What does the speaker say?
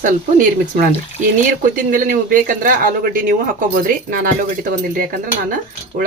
ಸ್ವಲ್ಪ ನೀರು ಮಿಕ್ಸ್ ಮಾಡೋಣ. ಈ ನೀರು ಕುದ್ದಿದ ಮೇಲೆ ನೀವು ಬೇಕಂದ್ರೆ ಆಲೂಗಡ್ಡೆ ನೀವು ಹಾಕೋಬೋದ್ರಿ. ನಾನು ಆಲೂಗಡ್ಡೆ ತೊಗೊಂಡಿಲ್ರಿ, ಯಾಕಂದ್ರೆ ನಾನು.